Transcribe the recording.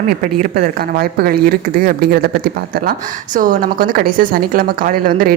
எப்படி இருப்பதற்கான வாய்ப்புகள் இருக்குது அப்படிங்கிறத பற்றி பார்த்துடலாம். ஸோ நமக்கு வந்து கடைசி சனிக்கிழமை காலையில் வந்து.